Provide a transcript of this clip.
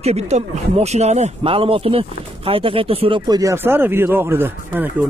Bitta mashinani ma'lumotini qayta-qayta so'rab qo'y deyapsizlar videoda oxirida. Mana.